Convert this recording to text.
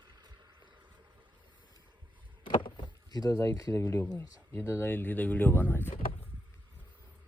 जिथं जाईल तिथं व्हिडिओ बनवायचा, जिथं जाईल तिथं व्हिडिओ बनवायचा.